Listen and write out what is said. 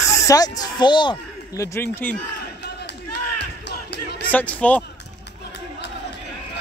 6-4, the Dream Team. 6-4.